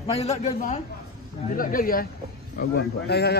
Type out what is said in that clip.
Man, you look good, man. You look good, yeah. I go on, hey, hey,